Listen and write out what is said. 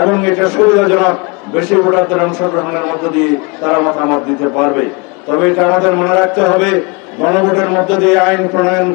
এবং এটা সুবিধাজনক, বেশি ভোটারদের অংশগ্রহণের মধ্য দিয়ে তারা মতামত দিতে পারবে। তবে এটা আমাদের মনে রাখতে হবে, গণভোটের মধ্য দিয়ে আইন প্রণয়ন।